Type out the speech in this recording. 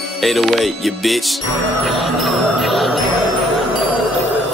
808, you bitch.